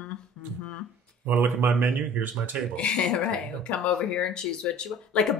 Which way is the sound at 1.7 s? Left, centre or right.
Right.